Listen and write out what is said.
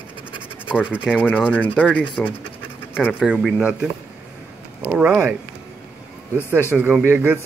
Of course, we can't win 130, so kind of figure it'll be nothing. All right. This session is going to be a good